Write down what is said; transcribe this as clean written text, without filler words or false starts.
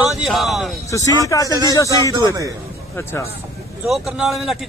हाँ। सुशील काजल जी जो शहीद हुए थे। अच्छा, जो करनाल में लाठी।